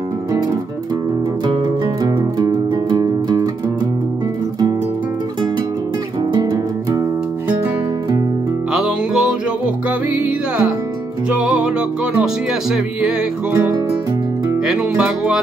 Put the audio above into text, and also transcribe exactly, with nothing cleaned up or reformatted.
A don Goyo Buscavida, yo lo conocí a ese viejo, en un vagual.